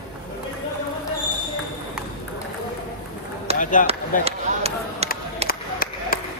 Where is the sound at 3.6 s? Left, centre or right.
Left.